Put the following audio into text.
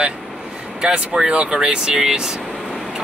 Gotta support your local race series.